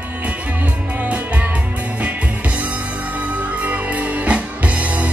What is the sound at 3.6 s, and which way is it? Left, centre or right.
Music, right.